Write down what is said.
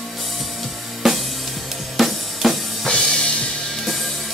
(no speech)